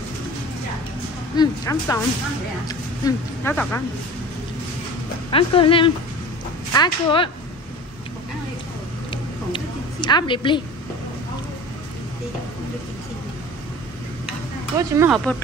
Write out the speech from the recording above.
Ừ, cắm tổng. Ừ, nó tỏ cắm. Cắm cơ lên. Á cơ. Á bì bì. Có chỉ mới học.